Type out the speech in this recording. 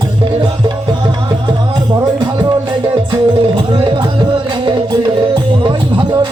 আমার বড়ই ভালো লেগেছে, বড়ই ভালো লেগেছে, বড়ই ভালো।